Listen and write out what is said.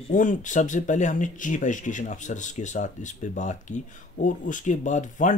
उन सबसे पहले हमने चीफ एजुकेशन अफसर्स के साथ इस पे बात की और उसके बाद वन।